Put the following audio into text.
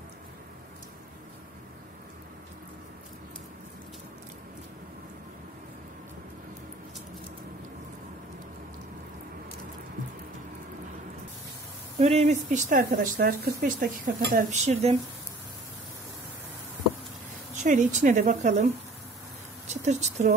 Böreğimiz pişti arkadaşlar. 45 dakika kadar pişirdim. Şöyle içine de bakalım. Çıtır çıtır.